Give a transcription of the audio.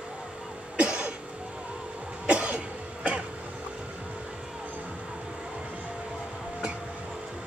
(no speech)